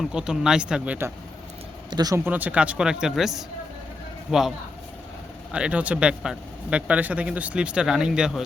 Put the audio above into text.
কত নাইস থাকবে এটা। এটা সম্পূর্ণ হচ্ছে কাজ করা একটা ড্রেস। ওয়াও। আর এটা হচ্ছে back part. Back পার্টের সাথে কিন্তু স্লিভসটা রানিং দেওয়া হয়েছে।